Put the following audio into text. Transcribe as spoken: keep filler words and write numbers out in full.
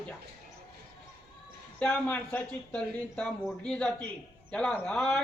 त्या माणसाची तल्लीनता मोडली जाते, त्याला राग.